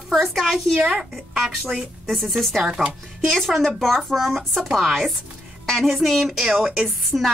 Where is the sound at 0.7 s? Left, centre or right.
Centre.